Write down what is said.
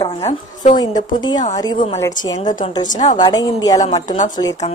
So இந்த புதிய அறிவு மலர்ச்சி எங்க தோன்றுச்சுன்னா வட இந்தியால மட்டும்தான் சொல்லியிருக்காங்க.